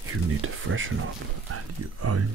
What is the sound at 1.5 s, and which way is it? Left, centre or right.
Speech, right.